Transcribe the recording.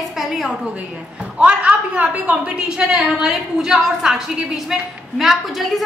पहले ही आउट हो गई है। और अब यहाँ पे कंपटीशन है हमारे पूजा और साक्षी के बीच में। मैं आपको जल्दी से